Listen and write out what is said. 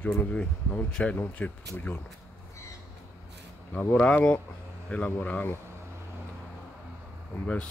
Giorno di... non c'è più giorno. Lavoriamo e lavoriamo. Un bel.